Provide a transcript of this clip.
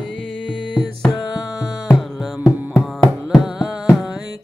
Salam.